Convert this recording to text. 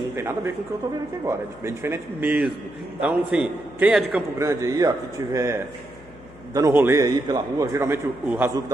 Não tem nada a ver com o que eu tô vendo aqui agora, é bem diferente mesmo. Então, assim, quem é de Campo Grande aí, ó, que tiver dando rolê aí pela rua, geralmente o Hazuki dá